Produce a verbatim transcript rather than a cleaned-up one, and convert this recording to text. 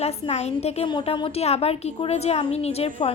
Class nine থেকে মোটামুটি আবার কী করে যে আমি নিজের ফর্ম।